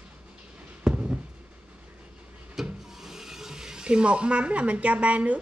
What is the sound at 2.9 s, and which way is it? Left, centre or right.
Speech, centre.